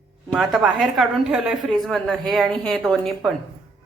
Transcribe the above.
मग आता बाहेर काढून ठेवलं आहे फ्रीजमधनं हे आणि हे दोन्ही पण.